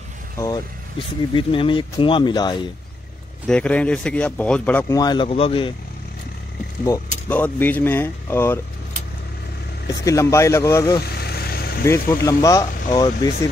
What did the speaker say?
और इसके बीच में हमें एक कुआं मिला है। ये देख रहे हैं जैसे कि आप, बहुत बड़ा कुआं है, लगभग वो बहुत बीच में है। और इसकी लंबाई लगभग 20 फुट लंबा और 20।